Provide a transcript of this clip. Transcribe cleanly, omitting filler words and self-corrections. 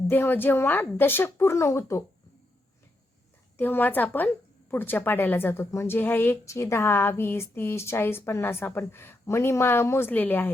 जेव्हा दशक पूर्ण होतो तेव्हाच आपण पुढच्या पाड्याला जातो. म्हणजे ह्या एकची 10, 20, 30, 40, 50 आपण मणी मोजलेले आहेत.